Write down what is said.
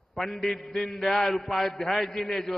पंडित दीनदयाल उपाध्याय जी ने जो